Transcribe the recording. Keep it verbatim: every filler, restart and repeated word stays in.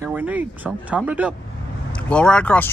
Here we need, so time to dip. Well, right across the